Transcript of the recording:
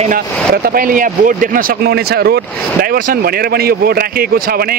र तपाईँले यहाँ बोर्ड देख्न सक्नुहुनेछ, रोड डाइभर्सन भनेर पनि यो बोर्ड राखिएको छ भने।